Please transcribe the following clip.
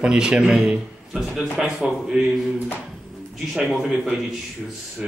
Poniesiemy i... Znaczy, drodzy Państwo, dzisiaj możemy powiedzieć z